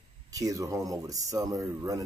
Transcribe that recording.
Kids were home over the summer, running.